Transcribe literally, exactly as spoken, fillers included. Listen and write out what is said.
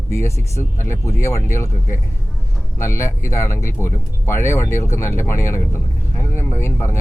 B S six അല്ലെ പുതിയ വണ്ടികൾക്കൊക്കെ നല്ല ഇതാണെങ്കിൽ പോലും പഴയ വണ്ടികൾക്ക് നല്ല പണിയാണ് കിട്ടുന്നത്. അതിന് മെയിൻ പറഞ്ഞ.